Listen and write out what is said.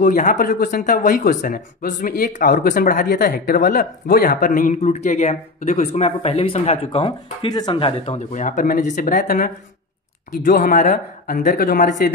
यहाँ पर जो क्वेश्चन था वही क्वेश्चन है, बस उसमें एक और क्वेश्चन बढ़ा दिया था हेक्टर वाला, वो यहाँ पर नहीं इंक्लूड किया गया है। तो देखो इसको मैं आपको पहले भी समझा चुका हूँ, फिर से समझा देता हूँ। देखो यहाँ पर मैंने जैसे बनाया था ना कि जो हमारा अंदर का जो हमारे से।